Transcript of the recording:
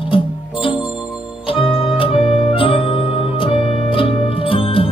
(no speech)